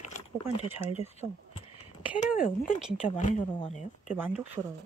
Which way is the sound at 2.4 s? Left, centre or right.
Left.